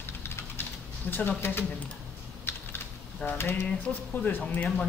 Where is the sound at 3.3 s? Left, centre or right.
Left.